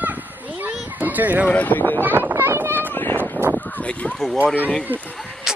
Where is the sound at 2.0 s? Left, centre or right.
Right.